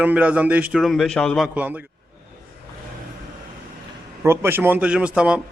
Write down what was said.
Birazdan değiştiriyorum ve şanzıman kulağında. Rot başı montajımız tamam.